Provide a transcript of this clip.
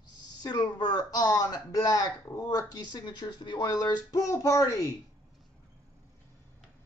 Silver on black rookie signatures for the Oilers. Pool Party.